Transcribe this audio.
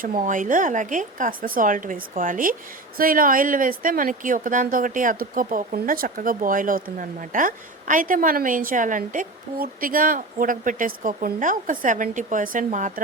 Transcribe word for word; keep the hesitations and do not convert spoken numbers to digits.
Oil అలాగే కాస్త salt వేసుకోవాలి. సో ఇలా ఆయిల్ వేస్తే మనకి ఒకదానితో ఒకటి అతుక్కోపోకుండా చక్కగా బాయిల్ అవుతుంది అనమాట. అయితే మనం ఏం చేయాలంటే పూర్తిగా ఉడకపెట్టేసుకోకుండా ఒక సెవెంటీ పర్సెంట్ మాత్రమే.